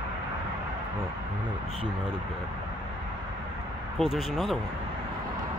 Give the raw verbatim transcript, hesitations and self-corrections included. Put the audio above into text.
Oh, I'm gonna zoom out a bit. Oh, there's another one.